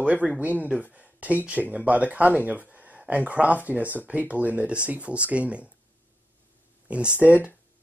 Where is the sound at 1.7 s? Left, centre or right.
Right.